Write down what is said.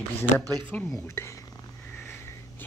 He's in a playful mood.